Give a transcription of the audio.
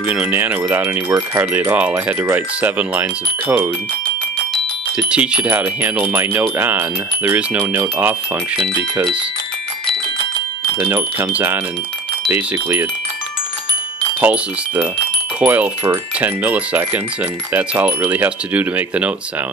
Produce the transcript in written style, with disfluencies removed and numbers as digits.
Arduino Nano without any work hardly at all. I had to write 7 lines of code to teach it how to handle my note on. There is no note off function because the note comes on and basically it pulses the coil for 10 milliseconds, and that's all it really has to do to make the note sound.